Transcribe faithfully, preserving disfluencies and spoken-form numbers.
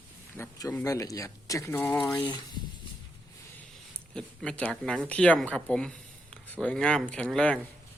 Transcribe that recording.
รับชมรายละเอียดจักหน่อย เฮ็ดมาจากหนังเทียมครับผม สวยงามแข็งแรง